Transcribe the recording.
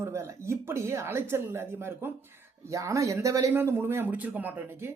வேலை, இப்படி அலைச்சல் அதிகமாக இருக்கும். ஆனால் எந்த வேலையுமே வந்து முழுமையாக முடிச்சிருக்க மாட்டோம் இன்னைக்கு.